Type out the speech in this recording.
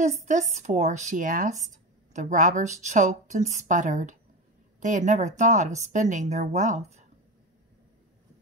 Is this for?" she asked. The robbers choked and sputtered. They had never thought of spending their wealth.